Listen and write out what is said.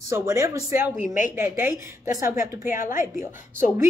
So whatever sale we make that day, that's how we have to pay our light bill. So we